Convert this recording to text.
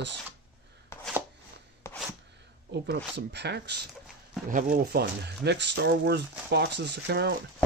Open up some packs and have a little fun. Next Star Wars boxes to come out.